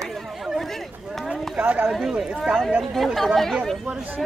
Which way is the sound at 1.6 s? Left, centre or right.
Centre.